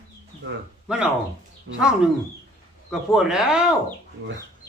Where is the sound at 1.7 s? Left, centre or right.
Right.